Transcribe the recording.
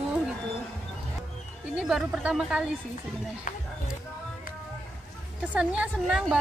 Gitu. Ini baru pertama kali sih sebenarnya. Kesannya senang.